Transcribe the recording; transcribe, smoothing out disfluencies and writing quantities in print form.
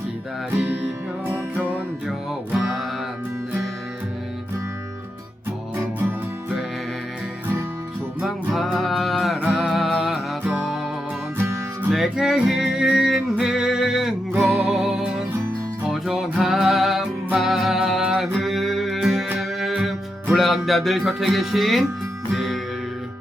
기다리며 견뎌왔네. 헛된 소망 바라던 내게 있는 건 허전한 마음. 올라갑니다. 늘 곁에 계신, 늘.